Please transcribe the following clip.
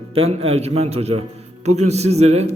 Ben Ercüment Hoca. Bugün sizlere